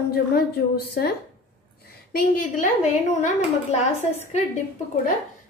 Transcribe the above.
கொஞ்சமாக ஜூஸு. நீங்கள் இதில் வேணும்னா நம்ம கிளாஸஸ்க்கு டிப்பு கூட.